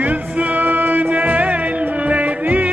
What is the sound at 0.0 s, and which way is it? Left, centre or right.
Music, right.